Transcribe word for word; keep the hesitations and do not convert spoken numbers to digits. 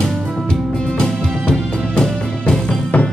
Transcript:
(no speech)